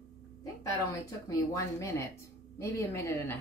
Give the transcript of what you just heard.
I think that only took me 1 minute, maybe a minute and a